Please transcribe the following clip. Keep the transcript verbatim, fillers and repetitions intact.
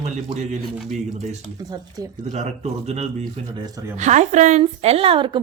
മല്ലിപ്പൊടിയൊക്കെ ഇതിൽ മുമ്പ് ഇരിക്കുന്ന ടേസ്റ്റിൽ. സത്യം. ഇത് കറക്റ്റ് ഒറിജിനൽ ബീഫിന്റെ ടേസ്റ്റ് അറിയാൻ. ഹായ് ഫ്രണ്ട്സ്, എല്ലാവർക്കും.